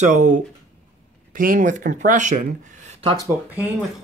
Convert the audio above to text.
So pain with compression talks about pain with